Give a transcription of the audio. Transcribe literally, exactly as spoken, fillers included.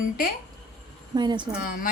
ఉంటే minus one.